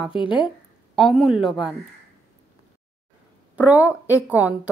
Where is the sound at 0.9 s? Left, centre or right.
Centre.